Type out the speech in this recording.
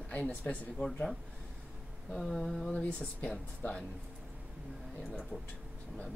Ene spesifikke ordre. Og det vises pent da i en rapport som er.